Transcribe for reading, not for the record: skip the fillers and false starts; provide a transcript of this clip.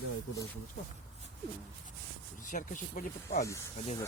Dawaj, kurwa, słoneczko. Siarka się chyba nie podpali, a nie.